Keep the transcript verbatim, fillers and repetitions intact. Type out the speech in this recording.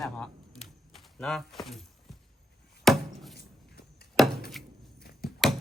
นะ